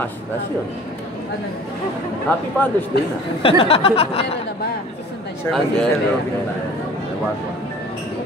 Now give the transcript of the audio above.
Tapos yun. Ano na? Happy Father's Day na. Meron na ba? Susundan niya. Ah, Sir, may Sir Robin ba? Ewan ko.